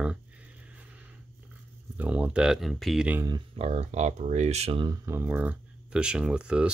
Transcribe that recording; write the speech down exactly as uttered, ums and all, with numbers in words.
Don't want that impeding our operation when we're fishing with this.